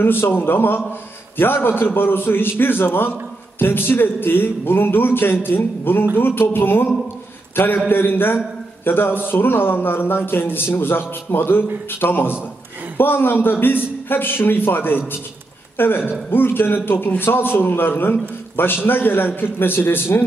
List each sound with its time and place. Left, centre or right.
0.0 s speech: left